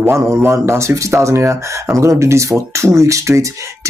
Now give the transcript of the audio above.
One-on-one, that's 50,000 naira. I'm going to do this for 2 weeks straight.